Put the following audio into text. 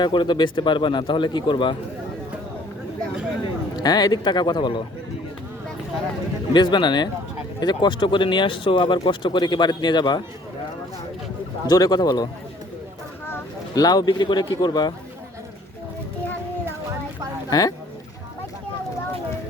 করে তো বেচতে পারবা না, তাহলে কি করবা? হ্যাঁ, এদিক টাকা কথা বলো। বেচবে না নে? এই যে কষ্ট করে নিয়ে আসছো, আবার কষ্ট করে কি বাড়িতে নিয়ে যাবা? জোরে কথা বলো। লাউ বিক্রি করে কি করবা? হ্যাঁ।